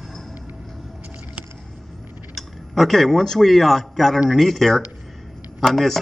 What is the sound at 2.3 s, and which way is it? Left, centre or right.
A man's voice, centre.